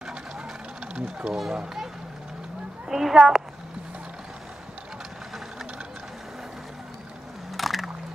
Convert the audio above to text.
Nicola. Lisa.